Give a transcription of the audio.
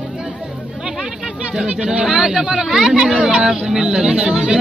चलो चलो, चलो, मिल।